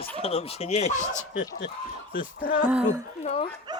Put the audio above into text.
Przestaną się nieść. Ze strachu. No.